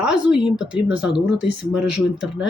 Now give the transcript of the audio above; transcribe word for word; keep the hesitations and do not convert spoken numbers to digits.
Їм потрібно зануритись в мережу інтернет.